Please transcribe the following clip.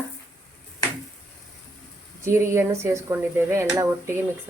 ಜೀರಿಗೆಯನ್ನು ಸೇರಿಸ್ಕೊಂಡಿದ್ದೇವೆ. ಎಲ್ಲ ಒಟ್ಟಿಗೆ ಮಿಕ್ಸ್.